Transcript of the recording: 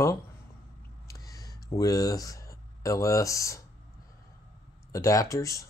Pump with LS adapters.